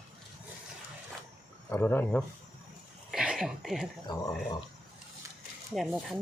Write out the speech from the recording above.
เอารถเนาะ ก็แล้วแต่ เอา เอา เอา ย่านบ่ทัน